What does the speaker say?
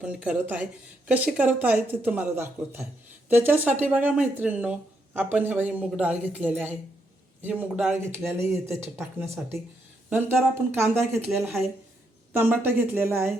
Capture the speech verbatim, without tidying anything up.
आपण करत आहे. कशी करत आहे ते तुम्हाला दाखवत आहे. त्याच्यासाठी बघा मैत्रिणींनो, आपण हे बाई मूग डाळ घेतलेली आहे. ही मूग डाळ घेतलेली आहे त्याच्यात टाकण्यासाठी. नंतर आपण कांदा घेतलेला आहे, टमाटा घेतलेला आहे.